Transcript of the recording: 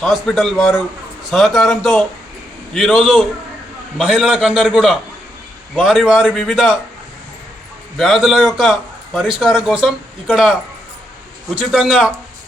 Hospital వారు సహకారంతో ఈరోజు మహిళలకందరు కూడా వారి వారి వివిధ వ్యాధుల యొక్క పరిష్కారం కోసం ఇక్కడ ఉచితంగా.